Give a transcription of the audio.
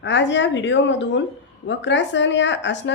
आज या व्हिडिओमधून वक्रासन या.